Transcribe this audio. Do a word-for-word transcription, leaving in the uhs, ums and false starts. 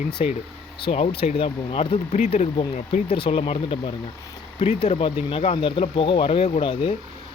Inside. So out side தான் போகணும். அடுத்தது பிரீத்தருக்கு போங்க. பிரீத்தர் சொல்ல மறந்துட்டேன் பாருங்கள். பிரீத்தர் பார்த்தீங்கன்னாக்கா அந்த இடத்துல புகை வரவே கூடாது.